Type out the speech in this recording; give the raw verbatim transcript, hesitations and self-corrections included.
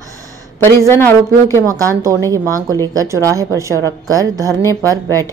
परिजन आरोपियों के मकान तोड़ने की मांग को लेकर चौराहे पर शव रखकर धरने पर बैठे।